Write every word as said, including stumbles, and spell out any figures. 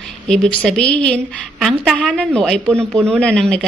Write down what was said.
Ibig sabihin, ang tahanan mo ay punong-puno na ng